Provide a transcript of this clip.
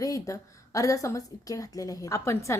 इथं अर्धा चमच इतके घातलेले आहेत. आपण चणा.